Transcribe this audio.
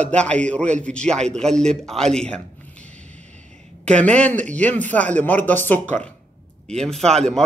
ده رويال فيجي هيتغلب عليها. كمان ينفع لمرضى السكر، ينفع لمرضى.